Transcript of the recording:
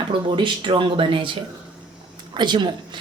આપણું body strong બને છે. અજમો.